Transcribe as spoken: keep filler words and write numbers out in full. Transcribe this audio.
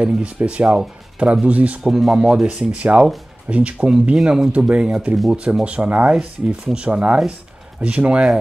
Hering em especial, traduz isso como uma moda essencial. A gente combina muito bem atributos emocionais e funcionais. A gente não é.